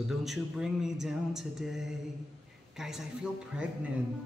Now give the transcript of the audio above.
Don't you bring me down today. Guys, I feel pregnant.